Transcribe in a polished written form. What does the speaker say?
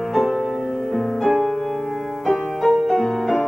(no speech)